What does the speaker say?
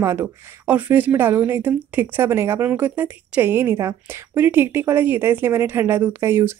दो और फिर इसमें डालोगे ना एकदम थिक सा बनेगा। पर मुझको इतना थिक चाहिए नहीं था, मुझे ठीक ठीक वाला चाहिए था, इसलिए मैंने ठंडा दूध का यूज़।